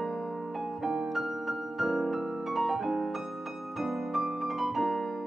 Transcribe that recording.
(no speech)